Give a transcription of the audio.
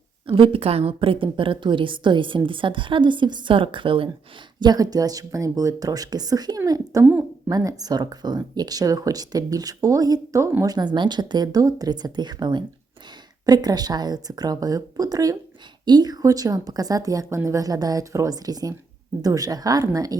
Випікаємо при температурі 180 градусів 40 хвилин. Я хотіла, щоб вони були трошки сухими, тому в мене 40 хвилин. Якщо ви хочете більш вологі, то можна зменшити до 30 хвилин. Прикрашаю цукровою пудрою і хочу вам показати, як вони виглядають в розрізі. Дуже гарно. І